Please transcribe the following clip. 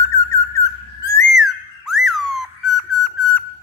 (no speech)